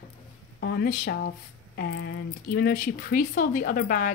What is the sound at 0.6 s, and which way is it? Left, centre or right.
Speech, left.